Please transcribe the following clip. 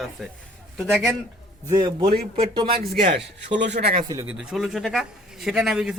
আছে। তো দেখেন যে বলি পেট্রোম্যাক্স গ্যাস 1600 টাকা ছিল, কিন্তু 1600 টাকা সেটা নেমে গেছে।